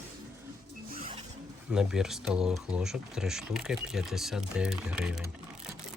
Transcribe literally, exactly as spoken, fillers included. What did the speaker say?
Набір столових ложок три штуки п'ятдесят дев'ять гривень.